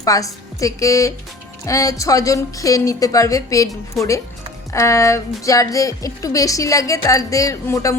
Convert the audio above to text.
5 থেকে 6 জন খেয়ে নিতে পারবে পেট ভরে। যাদের একটু বেশি লাগে তাদের মোটামুটি।